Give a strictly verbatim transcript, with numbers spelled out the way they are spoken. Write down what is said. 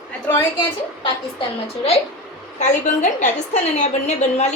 આ ત્રણેય ક્યાં છે? પાકિસ્તાનમાં છે, રાઈટ? કાલીબંગન રાજસ્થાન અને આ બંને બનવાલી.